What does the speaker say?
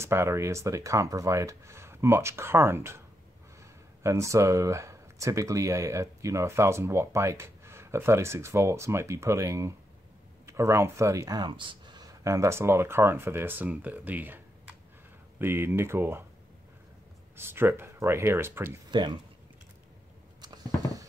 Battery is that it can't provide much current, and so typically a 1,000 watt bike at 36 volts might be pulling around 30 amps, and that's a lot of current for this, and the nickel strip right here is pretty thin.